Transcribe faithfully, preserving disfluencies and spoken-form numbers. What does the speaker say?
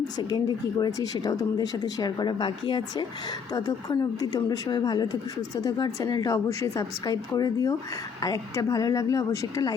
সেকেন্ডে কী করেছি সেটাও তোমাদের সাথে শেয়ার করা বাকি আছে। ততক্ষণ অবধি তোমরা সবাই ভালো থেকো, সুস্থ থেকো, আর চ্যানেলটা অবশ্যই সাবস্ক্রাইব করে দিও। আর একটা ভালো লাগলে অবশ্যই একটা লাইক।